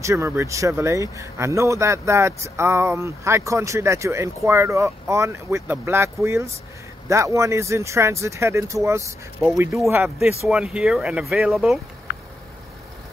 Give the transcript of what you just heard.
Jimmy Bridge Chevrolet. I know that that High Country that you inquired on with the black wheels, that one is in transit heading to us, but we do have this one here and available.